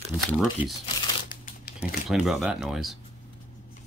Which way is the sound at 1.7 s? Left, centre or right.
Centre.